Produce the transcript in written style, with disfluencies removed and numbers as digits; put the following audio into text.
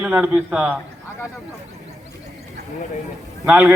నడిపిస్తా. 4.